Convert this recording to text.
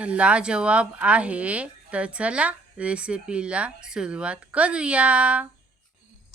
लाजवाब आहे. तर चला रेसिपीला सुरुवात करूया.